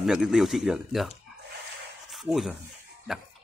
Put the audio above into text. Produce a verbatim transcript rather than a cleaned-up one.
Được, điều trị được. Được. Ui giời, đặc.